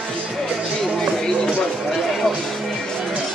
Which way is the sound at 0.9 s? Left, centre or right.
Centre.